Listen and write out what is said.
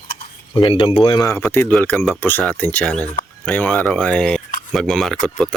Magandang buhay mga kapatid, welcome back po sa ating channel. Ngayong araw ay magmamarkot po.